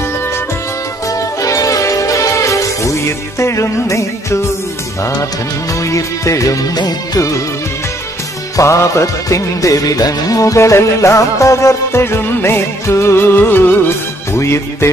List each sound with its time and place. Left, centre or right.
1.0 s music: left
5.8 s music: left
8.5 s music: left